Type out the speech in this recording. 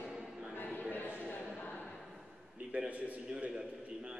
Ma liberaci dal male. Liberaci, o Signore, da tutti i mali.